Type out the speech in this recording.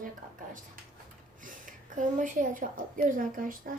Arkadaşlar. Karmaşaya atlıyoruz arkadaşlar.